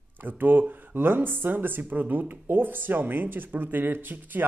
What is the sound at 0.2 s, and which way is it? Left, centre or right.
Speech, right.